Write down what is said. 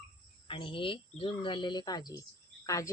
आणि हे जून झालेले काजी. काजी.